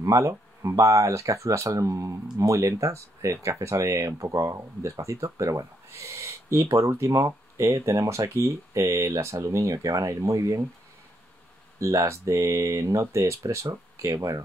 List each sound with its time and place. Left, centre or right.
0.0 s speech: right
11.8 s speech: right